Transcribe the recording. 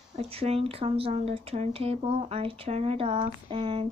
A train comes on the turntable, I turn it off and.